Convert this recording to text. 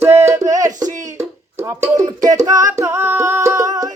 বেশি আপনকে কাঁদায়।